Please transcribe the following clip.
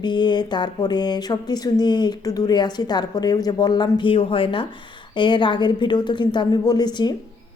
বিয়ে, তারপরে সব কিছু নিয়ে একটু দূরে আছি। তারপরে ওই যে বললাম ভিউ হয় না, এর আগের ভিডিও তো কিন্তু আমি বলেছি।